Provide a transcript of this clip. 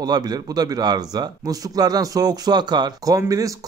olabilir. Bu da bir arıza. Musluklardan soğuk su akar. Kombiniz